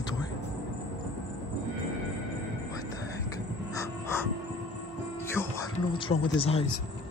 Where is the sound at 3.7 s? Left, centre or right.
Centre.